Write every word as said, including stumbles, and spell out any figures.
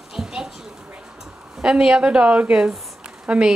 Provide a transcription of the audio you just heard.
I bet she's right. And the other dog is amazing.